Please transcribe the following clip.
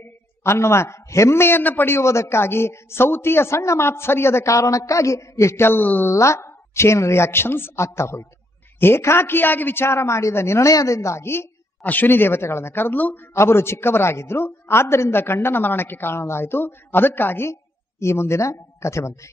ಅನ್ನುವ ಹೆಮ್ಮೆಯನ್ನು ಪಡೆಯುವುದಕ್ಕಾಗಿ ಸೌತಿಯ ಸಣ್ಣ ಮಾತ್ಸರ್ಯದ ಕಾರಣಕ್ಕಾಗಿ ಎಷ್ಟೆಲ್ಲ ಚೈನ್ ರಿಯಾಕ್ಷನ್ಸ್ ಆಗ್ತಾ ಹೋಯಿತು. ಏಕಾಕಿಯಾಗಿ ವಿಚಾರ ಮಾಡಿದ ನಿರ್ಣಯದಿಂದಾಗಿ ಅಶ್ವಿನಿ ದೇವತೆಗಳನ್ನು ಕರೆದ್ಲು. ಅವರು ಚಿಕ್ಕವರಾಗಿದ್ರು, ಆದ್ದರಿಂದ ಕಂಡನ ಮರಣಕ್ಕೆ ಕಾರಣವಾಯಿತು. ಅದಕ್ಕಾಗಿ ಈ ಮುಂದಿನ ಕಥೆ ಬಂತು.